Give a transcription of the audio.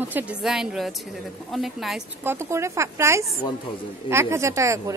হচ্ছে ডিজাইন রয়েছে, দেখুন অনেক নাইস। কত করে প্রাইস? 1000 টাকা করে।